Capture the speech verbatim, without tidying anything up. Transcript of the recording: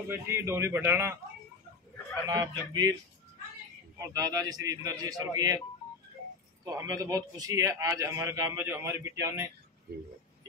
बेटी डोली बढ़ाना जनाब जगबीर और दादाजी श्री इंदर जी स्वर्गीय, तो हमें तो बहुत खुशी है आज हमारे गांव में जो हमारी बिटिया ने।